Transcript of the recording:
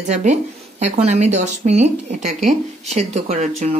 যাবে। এখন আমি 10 মিনিট এটাকে সেদ্ধ করার জন্য।